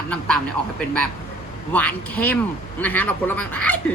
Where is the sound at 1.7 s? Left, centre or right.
Centre.